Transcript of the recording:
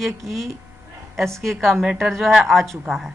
कि एसके का मैटर जो है आ चुका है।